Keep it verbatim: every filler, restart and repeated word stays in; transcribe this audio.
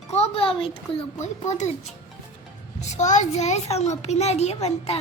Cobra வீட்டுக்குள்ள போய் போட்டுருச்சு. சோல்ஜர்ஸ் அவங்க பின்னாடியே வந்துட்டாங்க.